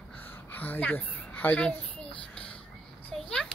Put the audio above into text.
Hide and seek. So yeah.